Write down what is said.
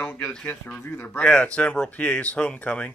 Don't get a chance to review their breakfast. Yeah, it's Edinboro, PA's homecoming.